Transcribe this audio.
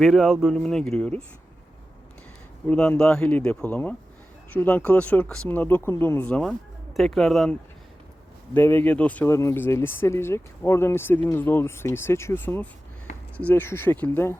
Veri al bölümüne giriyoruz. Buradan dahili depolama. Şuradan klasör kısmına dokunduğumuz zaman tekrardan DWG dosyalarını bize listeleyecek. Oradan istediğiniz dosyayı seçiyorsunuz. Size şu şekilde.